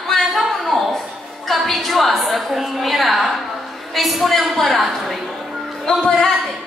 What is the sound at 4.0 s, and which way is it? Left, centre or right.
A woman's voice, centre.